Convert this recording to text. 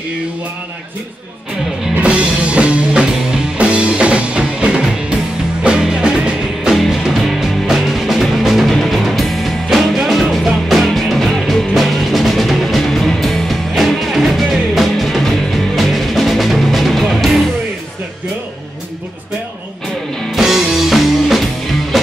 You while I kiss this girl. Don't know if I'm climbing up or down. Am I happy? Whatever is that girl put a spell on me.